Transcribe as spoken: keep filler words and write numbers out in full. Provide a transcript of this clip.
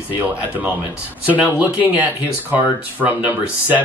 Thiel at the moment. So now looking at his cards from number seven.